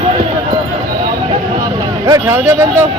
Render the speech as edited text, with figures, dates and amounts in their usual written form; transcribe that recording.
এই ঠেল দিয়ে দেন তো।